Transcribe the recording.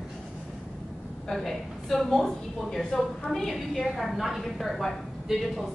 Okay, so most people here, so how many of you here have not even heard what digital